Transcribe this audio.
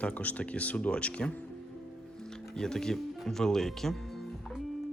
Також такі судочки. Є такі великі.